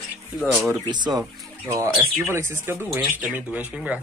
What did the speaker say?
Que da hora, pessoal. Ó, essa aqui eu falei que vocês que é doente também, doente, bem.